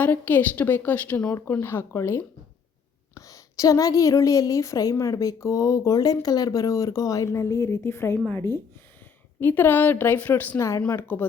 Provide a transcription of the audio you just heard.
ಖಾರಕ್ಕೆ ಎಷ್ಟು ಬೇಕೋ ಅಷ್ಟು ನೋಡ್ಕೊಂಡು ಹಾಕ್ಕೊಳ್ಳಿ. ಚೆನ್ನಾಗಿ ಈರುಳ್ಳಿಯಲ್ಲಿ ಫ್ರೈ ಮಾಡಬೇಕು. ಗೋಲ್ಡನ್ ಕಲರ್ ಬರೋವರೆಗೂ ಆಯಿಲ್ನಲ್ಲಿ ಈ ರೀತಿ ಫ್ರೈ ಮಾಡಿ. ಈ ಥರ ಡ್ರೈ ಫ್ರೂಟ್ಸ್ನ ಆ್ಯಡ್ ಮಾಡ್ಕೋಬೋದು.